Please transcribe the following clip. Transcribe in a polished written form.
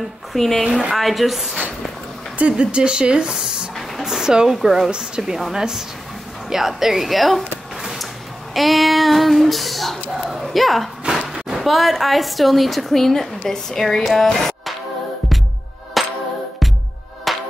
Cleaning. I just did the dishes. It's so gross, to be honest. Yeah, there you go. And yeah, but I still need to clean this area.